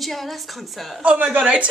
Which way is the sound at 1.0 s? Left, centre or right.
Right.